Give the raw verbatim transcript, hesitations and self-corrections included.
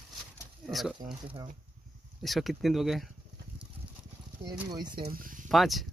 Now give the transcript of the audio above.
इसको इसको कितने दोगे? ये भी वही सेम। पाँच।